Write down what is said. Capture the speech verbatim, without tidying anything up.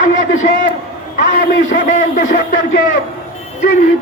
বাংলাদেশের আওয়ামী সকল দোসরদেরকে চিহ্নিত।